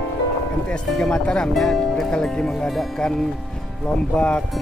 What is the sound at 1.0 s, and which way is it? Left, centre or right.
Speech, centre.